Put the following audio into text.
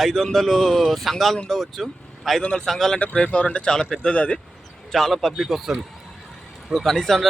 500 సంఘాలు ఉండవచ్చు. 500 సంఘాలు అంటే ప్రేయర్ పవర్ అంటే చాలా పెద్దది, అది చాలా పబ్లిక్ వస్తుంది. ఇప్పుడు కనీసం.